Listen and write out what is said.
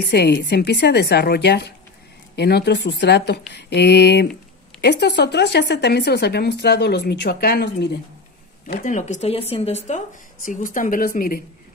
Se empiece a desarrollar en otro sustrato. Estos otros ya también se los había mostrado, los michoacanos, miren. Ahorita en lo que estoy haciendo esto, si gustan verlos, miren.